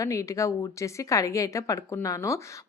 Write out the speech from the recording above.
నీట్గా ఊడ్చేసి కడిగి అయితే పడుకున్నాను.